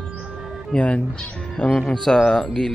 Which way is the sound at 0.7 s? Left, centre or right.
Centre.